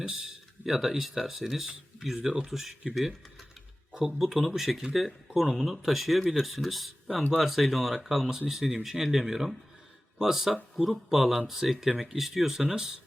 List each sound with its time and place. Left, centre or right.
0.0 s speech: centre